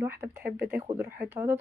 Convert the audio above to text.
واحدة بتحب تاخد راحتها.